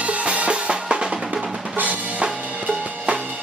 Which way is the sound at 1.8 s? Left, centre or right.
Right.